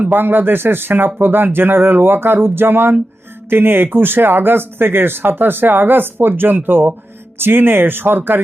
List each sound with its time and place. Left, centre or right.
0.0 s speech: right
7.3 s speech: right